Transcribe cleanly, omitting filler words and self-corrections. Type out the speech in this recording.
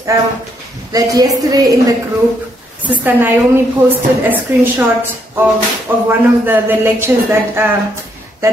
That yesterday in the group, Sister Naomi posted a screenshot of one of the lectures that